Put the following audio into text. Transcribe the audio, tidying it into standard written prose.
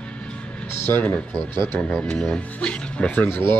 Seven of clubs. That don't help me none. My friends, aloha.